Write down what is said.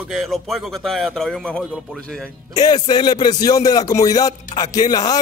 Porque los puercos que están ahí atrás viven mejor que los policías ahí. Esa es la expresión de la comunidad aquí en La.